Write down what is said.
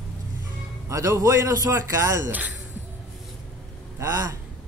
Mas eu vou aí na sua casa. Tá?